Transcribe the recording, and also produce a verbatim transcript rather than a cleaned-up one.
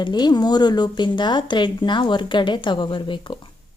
ಅಲ್ಲಿ ಮೂರು ಲೂಪಿಂದ ಥ್ರೆಡ್ನ ಹೊರ್ಗಡೆ ತಗೊಬರ್ಬೇಕು.